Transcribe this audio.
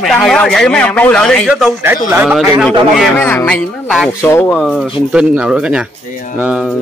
Vậy mấy ông tôi lợi đi chứ tôi để tôi lợi. Nói chung thì cũng mấy thằng này nó làm một số thông tin nào đó cả nhà.